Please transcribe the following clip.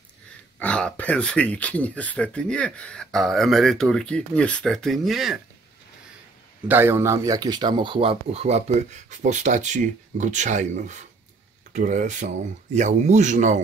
A pensyjki niestety nie, a emeryturki niestety nie. Dają nam jakieś tam ochłapy w postaci Gutscheinów, które są jałmużną.